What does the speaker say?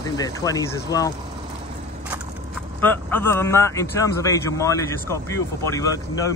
I think they're 20s as well. But other than that, in terms of age and mileage, it's got beautiful bodywork, no